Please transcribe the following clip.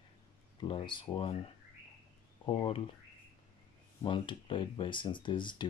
plus 1, all multiplied by, since this is